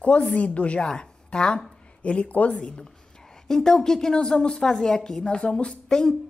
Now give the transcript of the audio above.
cozido já, tá? Ele cozido. Então, o que que nós vamos fazer aqui? Nós vamos